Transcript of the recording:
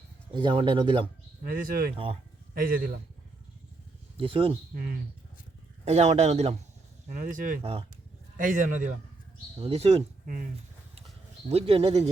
এই যে আমারটা এনে দিলাম। এনে দিছুন? হ্যাঁ। এই যে দিলাম। দিছুন? হুম। এই যে আমারটা এনে দিলাম। এনে দিছুন? হ্যাঁ। এই যে এনে দিলাম। এনে দিছুন? হুম। বুঝছেন না দিন।